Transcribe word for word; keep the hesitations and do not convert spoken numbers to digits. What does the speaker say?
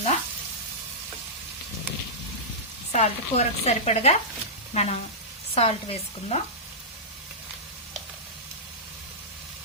Salt కూరకు సరిపడగా మనం సాల్ట్ వేసుకుందాం.